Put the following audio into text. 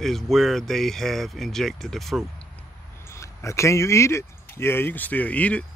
Is where they have injected the fruit. Now, can you eat it? Yeah, you can still eat it.